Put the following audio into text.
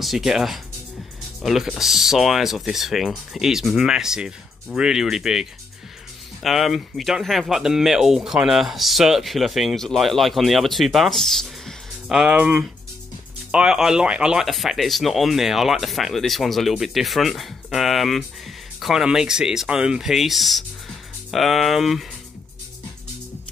So you get a look at the size of this thing. It's massive, really, really big. You don't have like the metal kind of circular things like on the other two busts. I like the fact that it's not on there. I like the fact that this one's a little bit different. Kind of makes it its own piece.